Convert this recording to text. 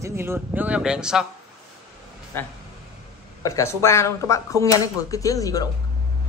Tiếng gì luôn nếu em để đằng sau. Này, bật cả số 3 luôn, các bạn không nghe thấy một cái tiếng gì của động.